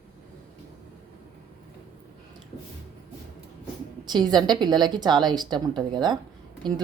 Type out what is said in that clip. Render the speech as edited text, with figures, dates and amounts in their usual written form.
Cheese అంటే పిల్లలకి చాలా ఇష్టం ఉంటుంది కదా. ఇంట్లో.